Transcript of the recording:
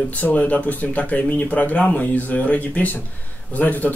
Целая, допустим, такая мини-программа из регги-песен. Вы знаете, вот эта